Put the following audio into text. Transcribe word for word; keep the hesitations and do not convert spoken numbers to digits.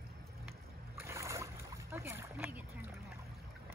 Okay, I need to get turned around.